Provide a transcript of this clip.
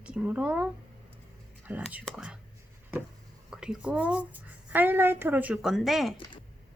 느낌으로 발라줄 거야. 그리고 하이라이터를 줄 건데.